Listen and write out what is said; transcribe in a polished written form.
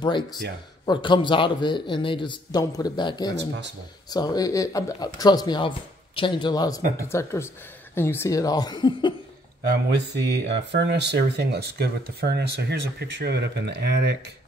Breaks or comes out of it, and they just don't put it back in. That's possible. So trust me, I've changed a lot of smoke detectors, and you see it all. With the furnace, everything looks good with the furnace. So here's a picture of it up in the attic.